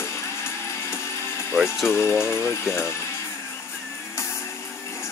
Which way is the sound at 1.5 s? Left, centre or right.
Left.